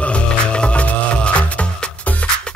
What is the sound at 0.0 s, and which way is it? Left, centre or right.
Music, left.